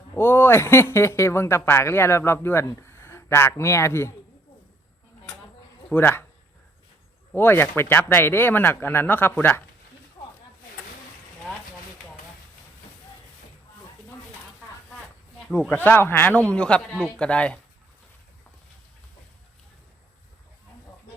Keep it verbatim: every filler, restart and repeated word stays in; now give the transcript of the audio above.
โอ้ย เบิ่งตาปากเลียรอบๆยวน ดากเมียพี่ พูดอ่ะ โอ้ยอยากไปจับได้เด้มันหนักอันนั้นเนาะครับพูดอ่ะ ลูกก็เศร้าหานมอยู่ครับ ลูกก็ได้